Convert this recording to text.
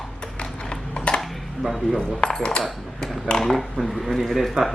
บางทีผมก็เคยตัดนะแต่วันนี้ไม่ได้ตัด